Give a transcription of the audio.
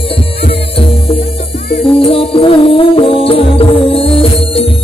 Pulo-pulo.